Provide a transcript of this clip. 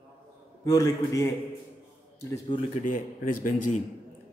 Pure liquid A, it is pure liquid A, it is benzene.